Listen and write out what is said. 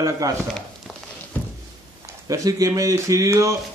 La casa. Así que me he decidido.